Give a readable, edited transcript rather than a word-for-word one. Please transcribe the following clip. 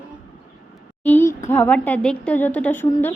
এই খাবারটা দেখতেও যতটা সুন্দর।